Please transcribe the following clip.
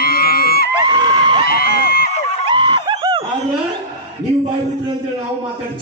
ಆದ್ರೆ ನೀವು ಬಾಯ್ ಬಿಟ್ರಿ ಅಂತೇಳಿ ನಾವು ಮಾತಾಡಿ.